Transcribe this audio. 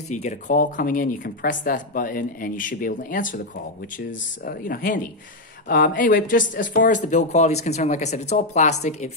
You get a call coming in, you can press that button and you should be able to answer the call, which is, you know, handy. Anyway, just as far as the build quality is concerned, like I said, it's all plastic. It